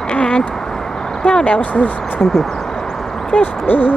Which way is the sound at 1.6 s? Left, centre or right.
Left.